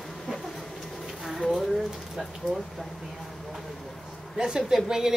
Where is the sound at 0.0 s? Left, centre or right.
Centre.